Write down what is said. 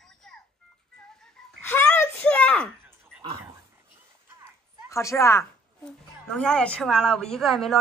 好吃。好吃啊！龙虾也吃完了，我一个也没捞。